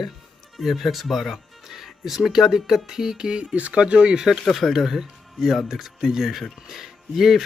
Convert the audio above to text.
FX12। इसमें क्या दिक्कत थी कि इसका जो इफ़ेक्ट का फेडर है, ये आप देख सकते हैं, ये इफ़ेक्ट।